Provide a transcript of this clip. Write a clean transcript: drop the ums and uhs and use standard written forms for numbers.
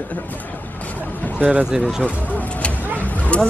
سير سيري شوف.